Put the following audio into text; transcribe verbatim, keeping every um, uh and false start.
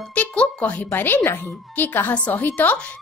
ବ୍ୟକ୍ତିକୁ କହିପାରେ ନାହିଁ କି କାହା ସହିତ।